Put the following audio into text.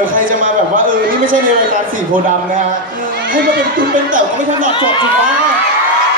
ใครจะมาแบบว่าเออนี่ไม่ใช่ในรายการสี่โพธิ์ดำนะฮะให้มาเป็นตุ๊ดเป็นแต๋วก็ไม่ถนัดจบถูกปะ